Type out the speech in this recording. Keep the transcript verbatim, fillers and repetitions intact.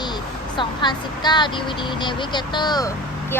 สองพันสิบเก้า D V D Navigator เกียร์